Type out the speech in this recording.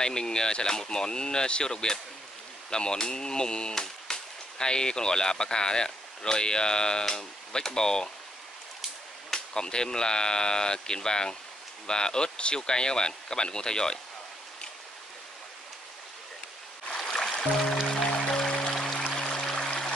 Nay mình sẽ làm một món siêu đặc biệt, là món mùng hay còn gọi là bạc hà đấy ạ. Rồi vách bò, cộng thêm là kiến vàng và ớt siêu cay nhé các bạn. Các bạn cùng theo dõi.